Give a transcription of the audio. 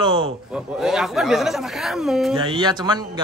Loh. Aku kan biasanya sama kamu. Ya iya, cuman nggak.